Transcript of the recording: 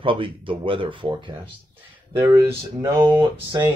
Probably the weather forecast. There is no saying.